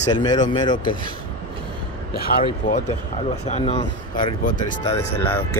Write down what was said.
El mero mero que de Harry Potter, algo así. Ah, no, Harry Potter está de ese lado.